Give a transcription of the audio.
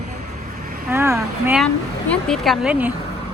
แม่นเนี่ยติดกันเลยนี่